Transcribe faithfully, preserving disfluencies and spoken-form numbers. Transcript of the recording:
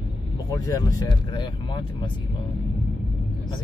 Boqol jeer la share gareeyo, xumaantii maa sii badan.